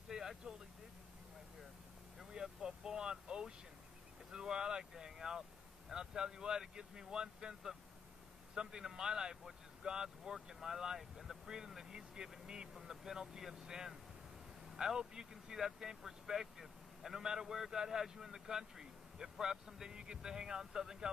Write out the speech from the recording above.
Say, I totally dig this thing right here. Here we have a full-on ocean. This is where I like to hang out. And I'll tell you what, it gives me one sense of something in my life, which is God's work in my life and the freedom that He's given me from the penalty of sin. I hope you can see that same perspective. And no matter where God has you in the country, if perhaps someday you get to hang out in Southern California,